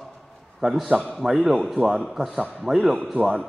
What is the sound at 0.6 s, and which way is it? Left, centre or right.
A man's voice, centre.